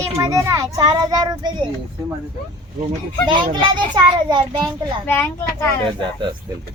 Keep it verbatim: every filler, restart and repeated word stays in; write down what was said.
मध्ये नाही, चार हजार रुपये दे. बँकला दे चार हजार, बँकला. बँकला चार. जात असतील.